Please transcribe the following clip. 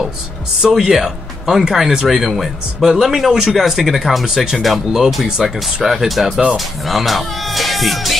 So yeah, Unkindness Raven wins. But let me know what you guys think in the comment section down below. Please like and subscribe, hit that bell, and I'm out. Peace.